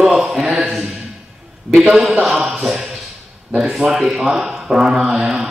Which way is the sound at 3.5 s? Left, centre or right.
Centre.